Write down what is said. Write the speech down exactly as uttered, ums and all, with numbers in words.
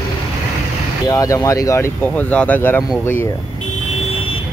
ये आज हमारी गाड़ी बहुत ज़्यादा गर्म हो गई है।